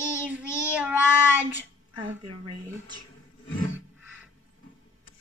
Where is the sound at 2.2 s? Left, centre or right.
Right.